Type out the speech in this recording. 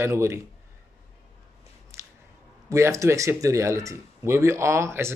January. We have to accept the reality. Where we are as a